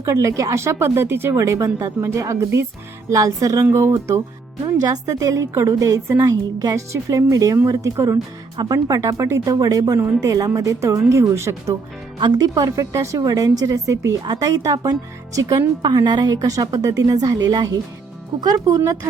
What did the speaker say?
कडलं की अशा पद्धतीचे वडे बनतात, म्हणजे अगदीच लालसर रंग होतो. म्हणून जास्त तेल ही कडू द्यायचं नाही. गॅसची फ्लेम मिडियमवरती करून आपण पटापट इथं वडे बनवून तेलामध्ये तळून घेऊ शकतो. अगदी परफेक्ट अशी वड्यांची रेसिपी. आता इथं आपण चिकन पाहणार आहे कशा पद्धतीनं झालेलं आहे. कुकर पूर्ण थंड.